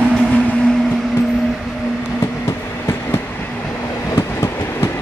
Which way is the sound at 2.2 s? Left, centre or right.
Left.